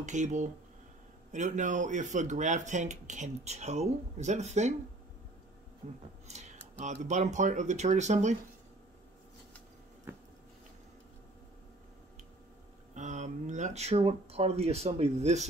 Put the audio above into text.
Cable. I don't know if a Gravtank can tow. Is that a thing? The bottom part of the turret assembly. I'm not sure what part of the assembly this